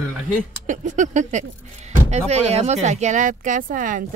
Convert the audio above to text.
Relajé. Es que llegamos aquí a la casa.